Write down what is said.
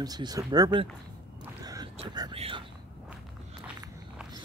GMC Suburban. Suburbia.